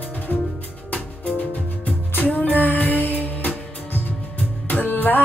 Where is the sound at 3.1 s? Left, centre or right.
Left.